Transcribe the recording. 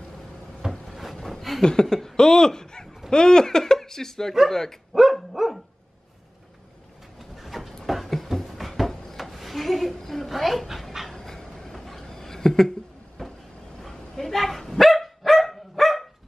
Oh! Oh! She smacked it back. Wanna play? Get it back.